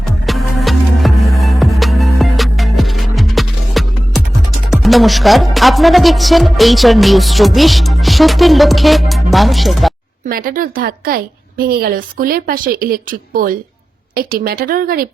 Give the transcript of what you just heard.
নমস্কার, আপনারা দেখছেন HR news 24, সত্যের লক্ষ্যে মানুষের পাশে। ম্যাটাডোর ধাক্কায় ভেঙে গেল স্কুলের পাশের ইলেকট্রিক পোল। একটি ম্যাটাডোর গাড়ি।